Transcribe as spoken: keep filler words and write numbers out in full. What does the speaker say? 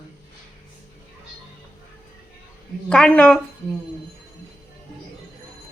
काढ ना.